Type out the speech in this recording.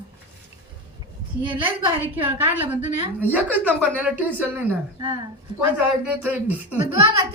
हे लयच भारी खेळ काढला पण तुम्ही हा? एकच नंबर, नाही टेन्शन नाही ना. हा. कोणता एक नाही तर एक नाही. मग दोघा.